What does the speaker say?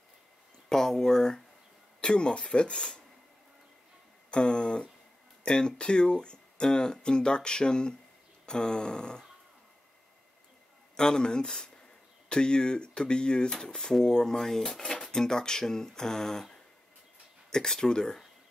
Power two MOSFETs and two induction elements to be used for my induction extruder.